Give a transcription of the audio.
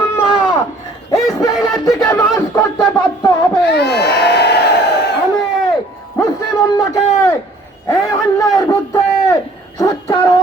ইসরায়েলের দিকে মার্চ করতে বাধ্য হবে। আমি মুসলিম উম্মাকে এই অন্যায়ের বিরুদ্ধে সোচ্চার।